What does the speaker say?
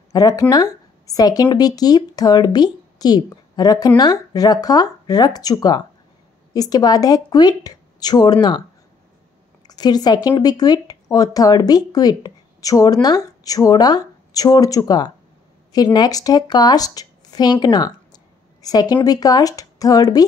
रखना, सेकंड भी keep, third भी कीप, रखना, रखा, रख चुका। इसके बाद है क्विट, छोड़ना, फिर सेकंड भी क्विट और थर्ड भी क्विट, छोड़ना, छोड़ा, छोड़ चुका। फिर नेक्स्ट है कास्ट, फेंकना, सेकंड भी कास्ट, थर्ड भी।